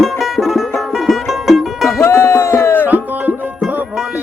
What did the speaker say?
সকল দুঃখ ভুলে।